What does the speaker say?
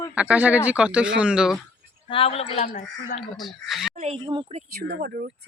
আকাশ আকাশি কত সুন্দর। হ্যাঁ, ওগুলো গোলাপ নয়, ফুল বাগান। এইদিকে মুখ করে কি সুন্দর ফটো উঠছে।